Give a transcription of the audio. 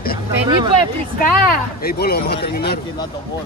Vení, pues explicar. Ey, bolo, vamos a terminar.